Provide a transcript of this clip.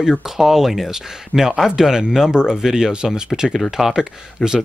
Your calling is. Now, I've done a number of videos on this particular topic. There's a